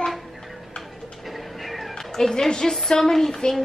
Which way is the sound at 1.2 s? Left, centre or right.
Centre.